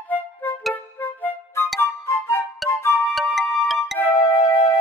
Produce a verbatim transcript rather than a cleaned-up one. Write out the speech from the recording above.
(no speech)